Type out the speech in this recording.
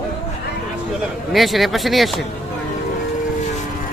নিয়ে আসেন, এপাশে নিয়ে আসেন।